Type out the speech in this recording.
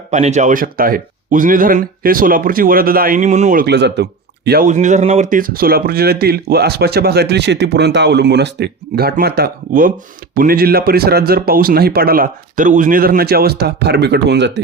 पाण्याची आवश्यकता आहे. उजनी धरण हे सोलापूरची वरददायिनी म्हणून ओळखलं जातं. या उजनी धरणावरतीच सोलापूर जिल्ह्यातील व आसपासच्या भागातील शेती पूर्णतः अवलंबून असते. घाटमाथा व पुणे जिल्हा परिसरात जर पाऊस नाही पडला तर उजनी धरणाची अवस्था फार बिकट होऊन जाते.